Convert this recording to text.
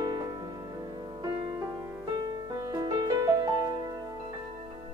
(no speech)